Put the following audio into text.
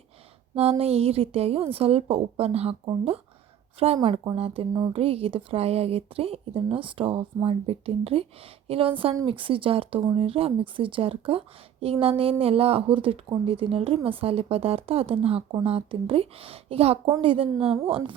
ನಾನು ಈ ರೀತಿಯಾಗಿ ಒಂದು ಸ್ವಲ್ಪ ಉಪ್ಪನ್ನು ಹಾಕ್ಕೊಂಡು ಫ್ರೈ ಮಾಡ್ಕೊಳತ್ತೀನಿ ನೋಡಿರಿ. ಈಗ ಇದು ಫ್ರೈ ಆಗೈತ್ರಿ. ಇದನ್ನು ಸ್ಟವ್ ಆಫ್ ಮಾಡಿಬಿಟ್ಟಿನಿ ರೀ. ಇಲ್ಲೊಂದು ಸಣ್ಣ ಮಿಕ್ಸಿ ಜಾರ್ ತೊಗೊಂಡಿರಿ. ಆ ಮಿಕ್ಸಿ ಜಾರ್ಗೆ ಈಗ ನಾನೇನೆಲ್ಲ ಹುರಿದಿಟ್ಕೊಂಡಿದ್ದೀನಲ್ಲ ರೀ ಮಸಾಲೆ ಪದಾರ್ಥ, ಅದನ್ನು ಹಾಕ್ಕೊಳತ್ತೀನಿ ರೀ. ಈಗ ಹಾಕ್ಕೊಂಡು ಇದನ್ನು ನಾವು ಒಂದು.